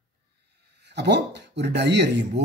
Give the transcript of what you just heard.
അപ്പോൾ ഒരു ഡൈ എറിയുമ്പോൾ.